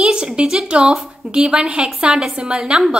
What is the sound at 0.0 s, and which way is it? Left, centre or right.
A woman's voice, centre.